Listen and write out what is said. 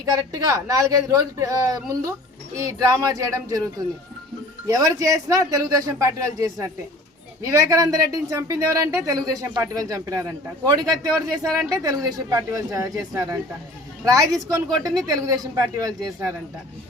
కరెక్ట్గా 4-5 రోజుల ముందు ఈ డ్రామా చేయడం జరుగుతుంది. ఎవరు చేసినా తెలుగుదేశం పార్టీ వాళ్ళు చేసినట్టే. వివేకానంద రెడ్డిని చంపింది ఎవరంటే తెలుగుదేశం పార్టీ వాళ్ళు చంపినారంట. కోడికత్తి ఎవరు చేశారంటే తెలుగుదేశం పార్టీ వాళ్ళు చేసినారంట. రాయి తీసుకొని కొట్టింది తెలుగుదేశం పార్టీ వాళ్ళు చేసినారంట.